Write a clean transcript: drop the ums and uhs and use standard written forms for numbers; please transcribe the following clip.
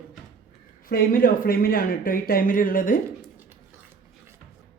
Flame law ഫ്ലെയിമിലാണ് കേട്ടോ ഈ ടൈമിലുള്ളത്.